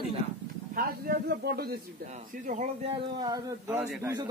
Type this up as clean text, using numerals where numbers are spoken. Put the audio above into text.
First ଦିଆଯାଉଥିଲା ବଡ ଜେସିବିଟା, ସେ ଯୋଉ ହଳଦିଆ 200।